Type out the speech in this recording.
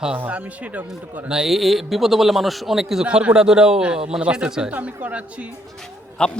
আমি সেটাও কিন্তু করাচ্ছি। না, এই বিপদে বলে মানুষ অনেক কিছু খড়কুটা দৌড়াও মানে বাঁচতে চায়। কিন্তু আমি করাচ্ছি।